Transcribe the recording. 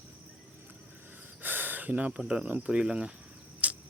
என்ன பண்ணுறதுன்னு புரியலங்க.